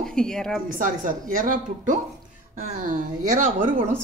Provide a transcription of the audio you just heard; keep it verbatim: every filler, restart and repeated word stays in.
எறா sorry sorry எறா புட்டும் எறா வறுவலும்.